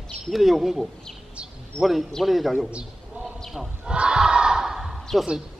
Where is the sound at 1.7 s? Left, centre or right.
Right.